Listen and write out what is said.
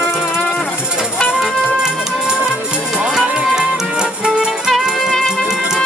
(no speech)